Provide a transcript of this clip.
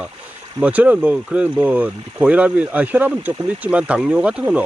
뭐 저는 뭐 그런 뭐 고혈압이 혈압은 조금 있지만 당뇨 같은 거는.